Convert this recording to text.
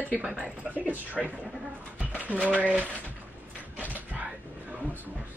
3.5. I think it's trifle. S'mores. Try it. I want s'mores.